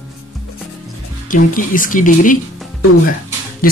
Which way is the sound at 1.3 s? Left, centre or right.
Left.